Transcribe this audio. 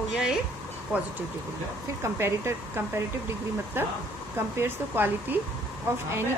हो गया एक पॉजिटिव डिग्री। फिर कंपैरेटिव डिग्री मतलब compares the quality of any।